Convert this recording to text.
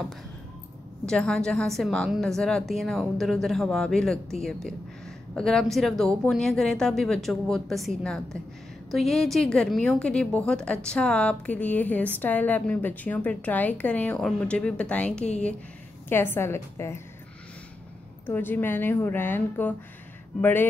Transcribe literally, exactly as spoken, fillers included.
आप जहाँ जहाँ से मांग नज़र आती है ना, उधर उधर हवा भी लगती है। फिर अगर हम सिर्फ दो पोनियाँ करें तब भी बच्चों को बहुत पसीना आता है। तो ये जी गर्मियों के लिए बहुत अच्छा आपके लिए हेयर स्टाइल है, अपनी बच्चियों पे ट्राई करें और मुझे भी बताएं कि ये कैसा लगता है। तो जी मैंने हुरैन को बड़े।